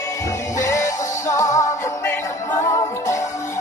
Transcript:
He made the sun, he made the moon.